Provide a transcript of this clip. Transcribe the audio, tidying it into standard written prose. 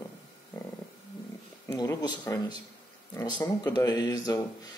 ну, рыбу сохранить. В основном, когда я ездил